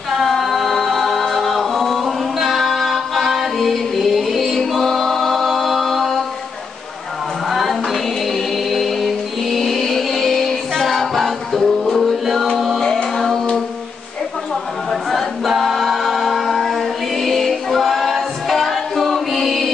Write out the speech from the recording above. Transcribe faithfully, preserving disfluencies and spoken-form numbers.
Taong nakalilimot, aminin sa pagtulog, magbalikwas ka.